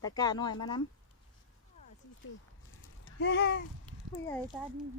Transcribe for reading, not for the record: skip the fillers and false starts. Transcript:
ตะกร้าน้อยมานำ ผู้ใหญ่ตาดี